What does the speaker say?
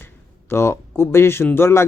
তো খুব বেশি সুন্দর লাগে।